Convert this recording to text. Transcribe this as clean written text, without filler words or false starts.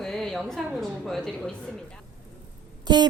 영상으로 보여드리고 있습니다.